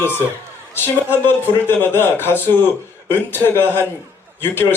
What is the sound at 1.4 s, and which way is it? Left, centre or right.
A man's voice, left.